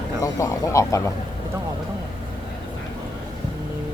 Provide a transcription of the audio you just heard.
ต้องออกก่อนวะ ไม่ต้องออกไม่ต้องออก